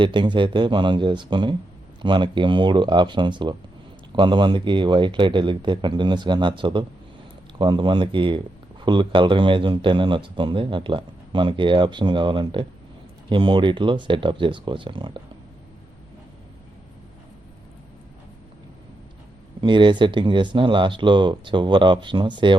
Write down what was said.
Settings అయితే మనం చేసుకుని మనకి మూడు ఆప్షన్స్లో, కొంతమందికి వైట్ లైట్ వెలిగితే కంటిన్యూస్గా నచ్చదు, కొంతమందికి full colour image ఉంటేనే నచ్చుతుంది. అట్లా మనకి ఏ ఆప్షన్ కావాలంటే ఈ మూడిట్లో సెటప్ చేసుకోవచ్చు అనమాట. మీరు ఏ సెట్టింగ్ చేసినా లాస్ట్లో చివరి ఆప్షన్ సేవ్.